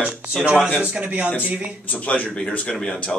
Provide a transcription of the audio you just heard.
So, John, is this going to be on TV? It's a pleasure to be here. It's going to be on television.